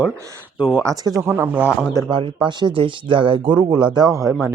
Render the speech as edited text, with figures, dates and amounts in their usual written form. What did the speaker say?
তো আজকে যখন আমরা আমাদের বাড়ির পাশে যে জায়গায় গরুগুলা দেওয়া হয়, মানে।